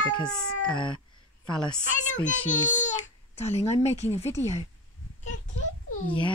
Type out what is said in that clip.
Because Phallus species. Darling, I'm making a video. Yeah.